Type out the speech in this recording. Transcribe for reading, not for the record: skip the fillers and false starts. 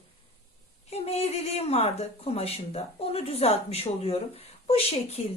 Hem eğriliğim vardı kumaşımda. Onu düzeltmiş oluyorum. Bu şekilde.